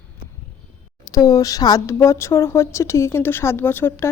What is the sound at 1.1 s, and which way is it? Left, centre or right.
Speech, left.